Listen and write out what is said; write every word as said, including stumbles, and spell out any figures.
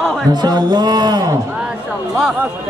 Masya Allah.